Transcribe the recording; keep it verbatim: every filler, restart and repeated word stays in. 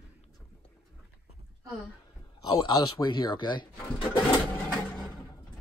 Oh. I'll, I'll just wait here, okay?